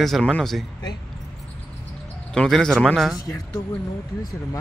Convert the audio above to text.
¿Tienes hermano, sí? ¿Eh? ¿Tú no tienes hermana? Sí, es cierto, güey, no tienes hermana.